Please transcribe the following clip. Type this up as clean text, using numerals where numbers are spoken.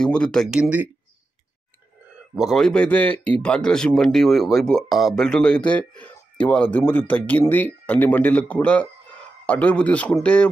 దిగుమతి తగ్గింది. ఒకవైపు అయితే ఈ భాగ్యలక్ష్మి మండి వైపు ఆ బెల్టులో అయితే ఇవాళ దిగుమతి తగ్గింది అన్ని మండీలకు కూడా. అటువైపు తీసుకుంటే.